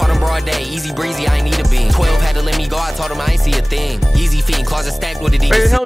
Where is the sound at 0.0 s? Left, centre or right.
Centre.